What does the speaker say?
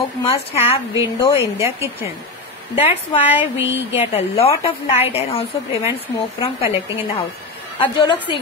Must have window in their kitchen. That's why we get a lot of light and also prevent smoke from collecting in the house. अब जो लोग